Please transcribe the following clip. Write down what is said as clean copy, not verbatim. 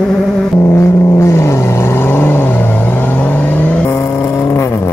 (no speech)